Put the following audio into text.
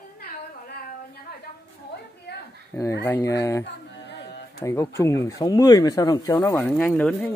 Cái này vành gốc chung 60 mà sao thằng cháu nó bảo nó nhanh lớn thế.